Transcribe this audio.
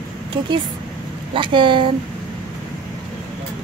Kijk eens, lachen.